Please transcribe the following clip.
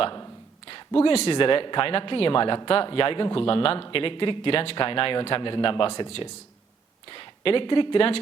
Bugün sizlere kaynaklı imalatta yaygın kullanılan elektrik direnç kaynağı yöntemlerinden bahsedeceğiz. Elektrik direnç